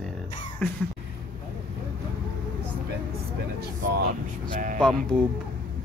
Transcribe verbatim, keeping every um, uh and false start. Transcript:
Spin, spinach bomb. Bum boob.